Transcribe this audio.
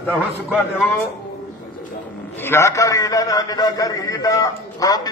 Daho siku ya leo, shakarila na hamida karila, maombi.